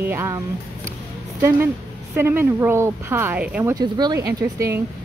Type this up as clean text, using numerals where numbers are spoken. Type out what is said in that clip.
Cinnamon roll pie, and which is really interesting.